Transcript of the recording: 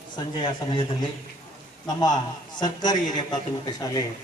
ಸಂಜೆಯ ಸಮಯದಲ್ಲಿ ನಮ್ಮ ಸರ್ಕಾರಿ ಹಿರಿಯ ಪ್ರಾಥಮಿಕ ಶಾಲೆ.